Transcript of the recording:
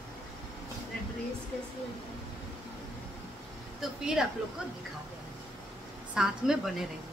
मेरा ड्रेस कैसे लग रहा है तो फिर आप लोग को दिखाते हैं, साथ में बने रहिए।